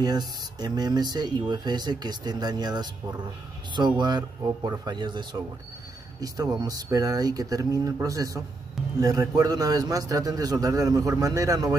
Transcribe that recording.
MMC y UFS que estén dañadas por software o por fallas de software. Listo, vamos a esperar ahí que termine el proceso. Les recuerdo una vez más, traten de soldar de la mejor manera, no